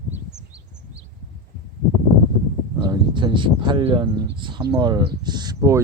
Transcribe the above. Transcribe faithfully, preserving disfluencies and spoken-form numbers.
어, 이천십팔 년 삼월 십오일.